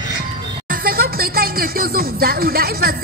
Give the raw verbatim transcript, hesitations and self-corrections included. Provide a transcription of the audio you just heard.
Giá gốc tới tay người tiêu dùng, giá ưu đãi và.